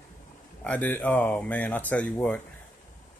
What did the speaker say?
I did, oh man, I tell you what.